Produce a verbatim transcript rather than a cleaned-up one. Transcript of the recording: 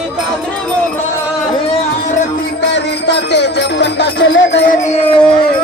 हे आरती करिता तेज प्रकाशले नयनी.